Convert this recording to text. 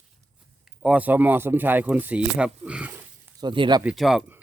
อสมสมชายคนศรีครับ ส่วนที่รับผิดชอบ